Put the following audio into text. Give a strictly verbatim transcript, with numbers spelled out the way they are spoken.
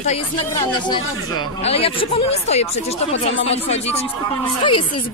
To jest nagrane, że... Dobrze. Ale ja przy panu nie stoję przecież, to po co mam odchodzić? Stoję sobie z